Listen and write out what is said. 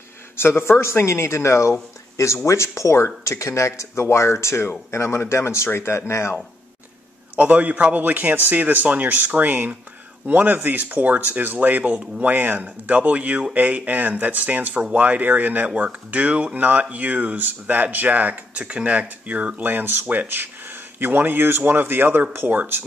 So the first thing you need to know is which port to connect the wire to, and I'm going to demonstrate that now. Although you probably can't see this on your screen, one of these ports is labeled WAN, W-A-N, that stands for Wide Area Network. Do not use that jack to connect your LAN switch. You want to use one of the other ports.